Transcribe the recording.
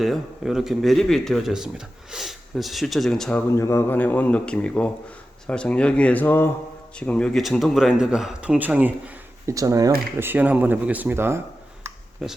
이렇게 매립이 되어져 있습니다. 그래서 실제적인 작은 영화관에 온 느낌이고, 살짝 여기에서 지금 여기 전동 블라인드가 통창이 있잖아요. 그래서 시연 한번 해보겠습니다. 그래서